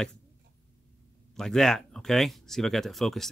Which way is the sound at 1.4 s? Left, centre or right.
Centre.